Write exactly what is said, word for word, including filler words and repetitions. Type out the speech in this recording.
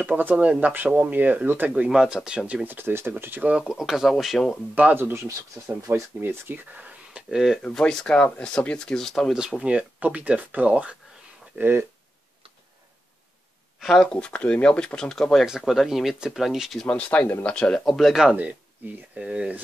Przeprowadzone na przełomie lutego i marca tysiąc dziewięćset czterdziestego trzeciego roku okazało się bardzo dużym sukcesem wojsk niemieckich. Wojska sowieckie zostały dosłownie pobite w proch. Charków, który miał być początkowo, jak zakładali niemieccy planiści z Mansteinem na czele, oblegany i